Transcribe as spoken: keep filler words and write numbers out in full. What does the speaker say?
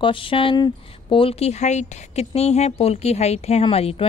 Question, पोल की height कितनी है? पोल की हाइट है हमारी।